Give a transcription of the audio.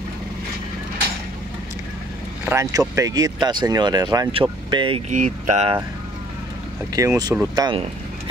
Rancho Peguita, señores, Rancho Peguita, aquí en Usulután.